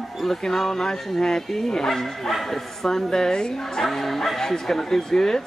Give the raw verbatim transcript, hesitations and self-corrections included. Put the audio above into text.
Looking all nice and happy, and it's Sunday, and she's gonna do good.